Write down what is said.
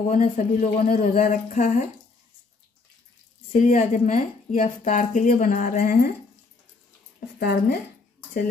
सभी लोगों ने रोज़ा रखा है, इसलिए आज मैं ये अफ्तार के लिए बना रहे हैं। अफ्तार में। चलिए।